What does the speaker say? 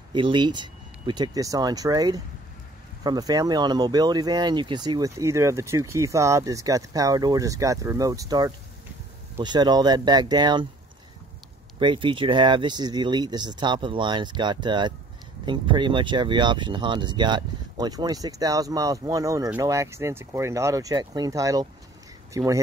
Elite. We took this on trade from a family on a mobility van. You can see with either of the two key fobs, it's got the power doors, it's got the remote start. We'll shut all that back down. Great feature to have. This is the Elite. This is top of the line. It's got, I think, pretty much every option Honda's got. Only 26,000 miles, one owner, no accidents according to AutoCheck, clean title. If you want to hit